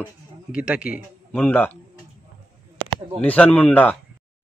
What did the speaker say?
গীতা কি? মুন্ডা, নিশান মুন্ডা।